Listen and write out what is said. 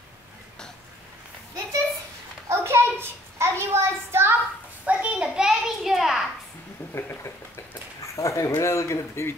This is okay, everyone stop looking the baby giraffes. All right, we're not looking at baby.